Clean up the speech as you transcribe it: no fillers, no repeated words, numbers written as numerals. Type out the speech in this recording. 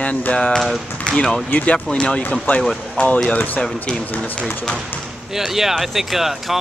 And, you know, you definitely know you can play with all the other 7 teams in this regional. Yeah, I think.